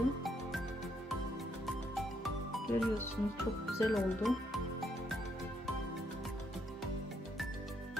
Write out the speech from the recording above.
Görüyorsunuz, çok güzel oldu.